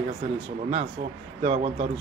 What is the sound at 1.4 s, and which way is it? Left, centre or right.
Speech, right.